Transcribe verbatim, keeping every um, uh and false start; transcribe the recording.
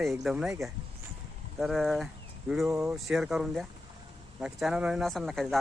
एकदम नाही का. तर व्हिडिओ शेअर करून द्या. बाकी चॅनल नसेल ना खाली.